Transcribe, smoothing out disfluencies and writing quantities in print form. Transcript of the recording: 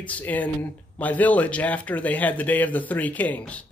In my village after they had the Day of the Three Kings.